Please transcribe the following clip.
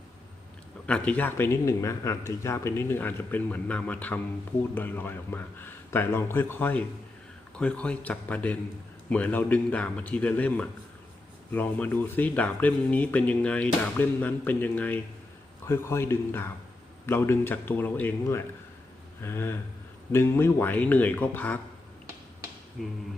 อาจจะยากไปนิดหนึ่งนะอาจจะยากไปนิดหนึ่งอาจจะเป็นเหมือนนามธรรมพูดลอยๆออกมา แต่ลองค่อยๆค่อยๆจับประเด็น เหมือนเราดึงดาบมาทีละเล่มอะ ลองมาดูซิดาบเล่มนี้เป็นยังไง ดาบเล่มนั้นเป็นยังไง ค่อยๆดึงดาบ เราดึงจากตัวเราเองนั่นแหละ ดึงไม่ไหวเหนื่อยก็พัก